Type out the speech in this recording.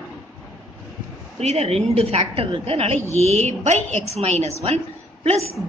புரியுதா? ரெண்டு ஃபேக்டர் இருக்கு. அதனால a by x minus 1 plus.